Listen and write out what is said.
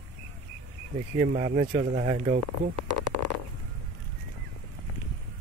देखिए मारने चल रहा है डॉग को।